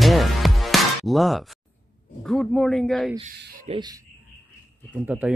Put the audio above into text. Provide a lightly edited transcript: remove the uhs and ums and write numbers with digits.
And love. Good morning, guys. Guys, pupunta tayo.